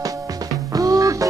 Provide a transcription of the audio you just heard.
Kuki.